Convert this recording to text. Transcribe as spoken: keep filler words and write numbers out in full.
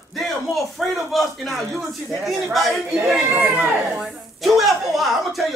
They are more afraid of us in our unity than anybody. Right. Anything. Two F O I, I'm gonna tell you.